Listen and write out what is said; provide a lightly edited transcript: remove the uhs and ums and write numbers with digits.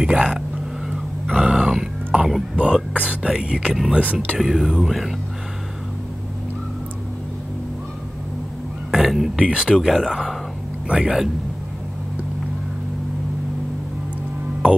You got all the books that you can listen to, and do you still got a like a